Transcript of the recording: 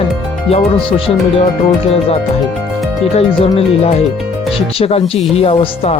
यावरून सोशल मीडियावर ट्रोल केलं जात आहे. एका युजरने लिहिलं आहे, शिक्षकांची ही अवस्था.